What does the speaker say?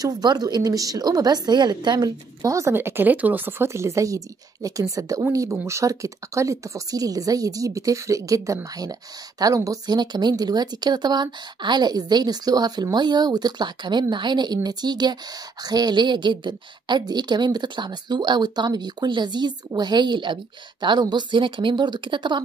شوف برضو ان مش الام بس هي اللي بتعمل معظم الأكلات والوصفات اللي زي دي، لكن صدقوني بمشاركة أقل التفاصيل اللي زي دي بتفرق جدا معانا. تعالوا نبص هنا كمان دلوقتي كده طبعا على إزاي نسلقها في المية وتطلع كمان معانا النتيجة خيالية جدا، قد إيه كمان بتطلع مسلوقة والطعم بيكون لذيذ وهايل قوي. تعالوا نبص هنا كمان برضو كده طبعا.